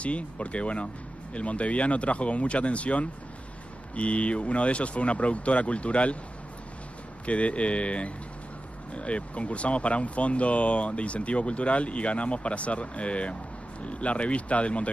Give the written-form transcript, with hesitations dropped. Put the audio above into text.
Sí, porque bueno, el Montevideano trajo con mucha atención y uno de ellos fue una productora cultural que concursamos para un fondo de incentivo cultural y ganamos para hacer la revista del Montevideo.